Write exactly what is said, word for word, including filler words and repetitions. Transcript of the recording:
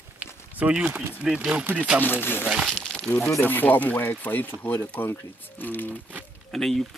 So you they, they will put it somewhere here, right? You do the form work for you to hold the concrete. Mm. And then you.